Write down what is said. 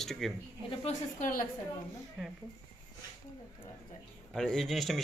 Cream. এটা process করা লাগছে আপনার না? হ্যাঁ আপু। আর এই জিনিসটা।